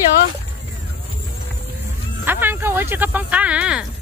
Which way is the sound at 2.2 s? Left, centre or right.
Centre.